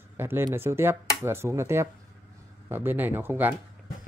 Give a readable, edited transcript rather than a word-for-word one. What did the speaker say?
Gạt lên là siêu tép và xuống là tép. Và bên này nó không gắn.